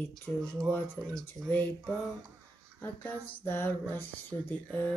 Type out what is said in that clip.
It turns water into vapor, a gas that rises to the air.